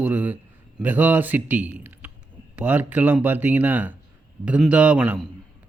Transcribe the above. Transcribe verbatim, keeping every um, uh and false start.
ஒரு mega city. பார்க்கெல்லாம் பார்த்தீங்கன்னா பிருந்தாவனம்.